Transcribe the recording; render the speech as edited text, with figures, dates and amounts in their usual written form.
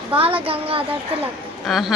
Balagangadhar Tilak.